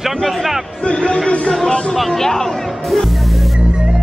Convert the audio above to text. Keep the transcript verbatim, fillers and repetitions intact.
Jungle Slap. The youngest ever. Yeah.